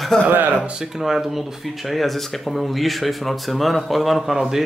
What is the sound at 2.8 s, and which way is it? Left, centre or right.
Speech, centre.